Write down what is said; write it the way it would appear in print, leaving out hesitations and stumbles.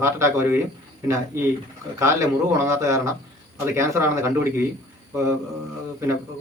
Heart attack വരികയും പിന്നെ ഈ കാലിലെ മുറിവ് ഉണങ്ങാത്ത കാരണം അത് ക്യാൻസർ ആണെന്ന് കണ്ടുപിടിക്കുകയും പിന്നെ.